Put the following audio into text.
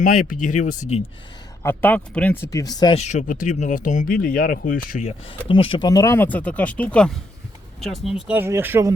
Немає підігріву сидінь. А так, в принципі, все, що потрібно в автомобілі, я рахую, що є. Тому що панорама — це така штука, чесно вам скажу, якщо вона.